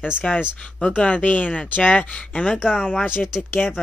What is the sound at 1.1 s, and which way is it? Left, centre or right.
Speech, left.